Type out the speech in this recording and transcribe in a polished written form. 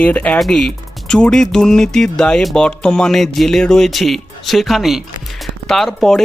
এর আগে চুরি দুর্নীতির দায়ে বর্তমানে জেলে রয়েছে সেখানে। তারপরে।